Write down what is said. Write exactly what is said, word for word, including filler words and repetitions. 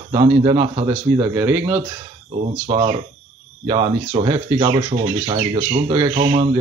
Dann in der Nacht hat es wieder geregnet und zwar ja nicht so heftig, aber schon ist einiges runtergekommen.